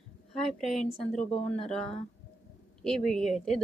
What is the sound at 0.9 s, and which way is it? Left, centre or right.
Speech, left.